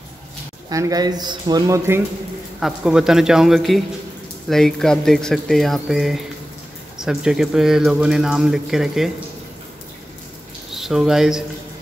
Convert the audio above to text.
And guys one more thing आपको बताना चाहूँगा कि लाइक आप देख सकते हैं यहाँ पे सब जगह पे लोगों ने नाम लिख के रखे। So guys.